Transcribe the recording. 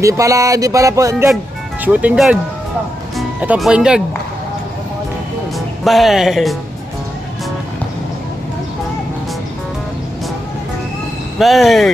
Hindi pala point guard. Shooting guard. Ito point guard. Bye. Bye.